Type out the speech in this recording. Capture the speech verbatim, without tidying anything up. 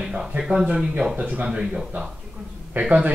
그러니까 객관적인 게 없다, 주관적인 게 없다. 객관적. 객관적인.